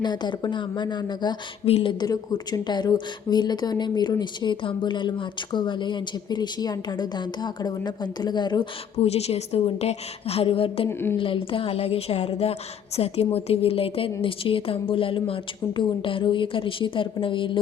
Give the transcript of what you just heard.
నా తరపున అమ్మ నాన్నగా వీళ్ళిద్దరూ కూర్చుంటారు. వీళ్ళతోనే మీరు నిశ్చయ తాంబూలాలు మార్చుకోవాలి అని చెప్పి రిషి అంటాడు. దాంతో అక్కడ ఉన్న పంతులు గారు పూజ చేస్తూ ఉంటే హరివర్ధన్, లలిత అలాగే శారద, సత్యమూర్తి వీళ్ళైతే నిశ్చయ తాంబూలాలు మార్చుకుంటూ ఉంటారు. ఇక రిషి తరపున వీళ్ళు.